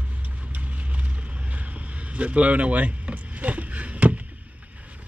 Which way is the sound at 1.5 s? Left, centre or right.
Right.